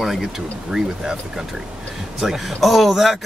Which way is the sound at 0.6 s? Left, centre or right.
Centre.